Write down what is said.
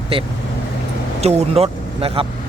เต็ป จูนรถนะครับ